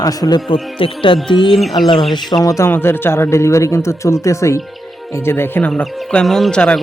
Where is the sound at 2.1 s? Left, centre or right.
Left.